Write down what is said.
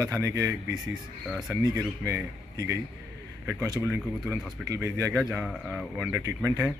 थाने के एक बीसी सन्नी के रूप में की गई। हेड कांस्टेबल रिंकू को तुरंत हॉस्पिटल भेज दिया गया, जहां वो अंडर ट्रीटमेंट है।